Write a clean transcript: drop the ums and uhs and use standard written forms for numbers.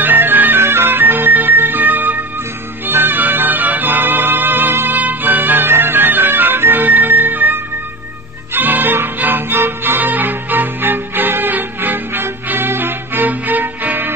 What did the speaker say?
(no speech)